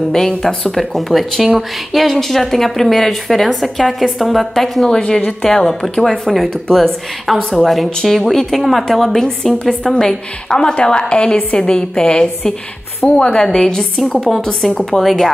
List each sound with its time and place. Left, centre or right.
0.7 s speech: centre
4.8 s a woman's voice: left
9.9 s a woman's voice: centre
13.4 s speech: centre